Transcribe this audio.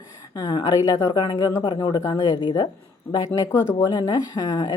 അറിയില്ലാത്തവർക്കാണെങ്കിലും ഒന്ന് പറഞ്ഞു കൊടുക്കാമെന്ന് കരുതിയത്. ബാക്ക് നെക്കും അതുപോലെ തന്നെ.